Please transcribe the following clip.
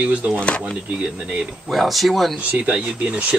She was the one that wanted you to get in the Navy. Well, she won. She thought you'd be in a ship.